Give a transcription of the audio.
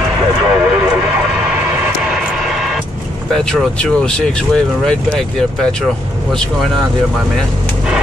Petro 206 waving right back there, Petro. What's going on there, my man?